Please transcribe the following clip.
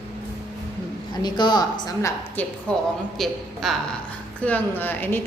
อันนี้ก็สำหรับเก็บของเก็บ เครื่องไอ้นี่